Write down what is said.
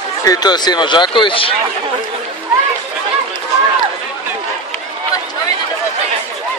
I to je Simo Đaković.